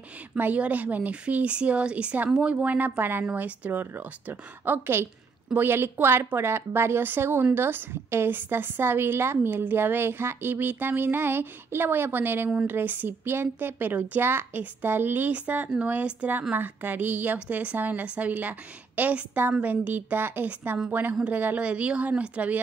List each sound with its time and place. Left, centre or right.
0.4 s a woman's voice: right